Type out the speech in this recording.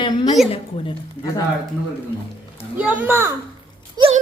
എമ്മല്ല കൂന്. ഇത് താഴത്തുനിന്ന് പെറുക്കി തിന്നോ. യമ്മ.